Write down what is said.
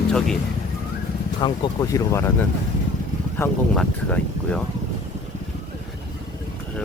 저기 강코코 히로바라는 한국 마트가 있고요.